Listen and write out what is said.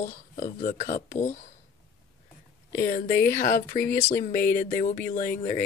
Of the couple. And they have previously mated. They will be laying their